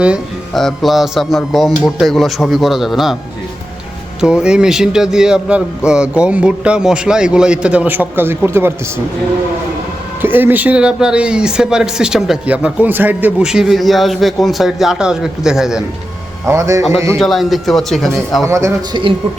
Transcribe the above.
Plus আপনার গম, ভুট্টা এগুলো সবই করা যাবে না? তো এই মেশিনটা দিয়ে আপনার গম, ভুট্টা, মশলা এগুলো ইত্যাদি আমরা সব কাজই করতে পারতেছি। তো এই মেশিনের আপনার এই সেপারেট সিস্টেমটা কি? আপনার কোন সাইড দিয়ে ভুসির ইয়ে আসবে, কোন সাইড দিয়ে আটা আসবে, একটু দেখাই দেন। আমাদের আমরা দুইটা লাইন দেখতে পাচ্ছি এখানে। আমাদের হচ্ছে ইনপুট।